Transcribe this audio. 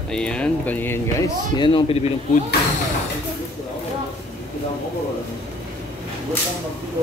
Ayan, ganyan guys. Yan ang Filipino food.